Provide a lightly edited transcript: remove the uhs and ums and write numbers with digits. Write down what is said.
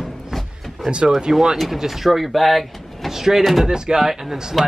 And so if you want, you can just throw your bag straight into this guy and then slide